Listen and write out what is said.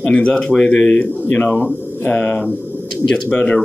And in that way they, you know, get better.